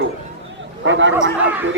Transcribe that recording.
కోదాడ మండలం.